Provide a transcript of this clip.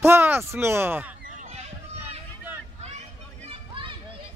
Опасно!